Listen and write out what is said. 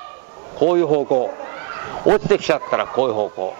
こういう方向。落ちてきちゃったらこういう方向。